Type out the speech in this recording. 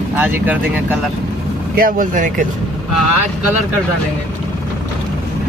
आज ही कर देंगे कलर। क्या बोलते हैं निखिल? आज कलर कर डालेंगे।